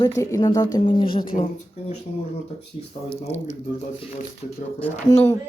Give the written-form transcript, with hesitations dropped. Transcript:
І надати мені житло. Ну, це, звісно, можна так всіх ставити на облік, дождатися 23 років. Ну.